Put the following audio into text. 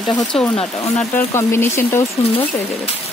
এটা হচ্ছে ওড়নাটা, ওড়নাটার কম্বিনেশনটাও সুন্দর হয়ে যাবে।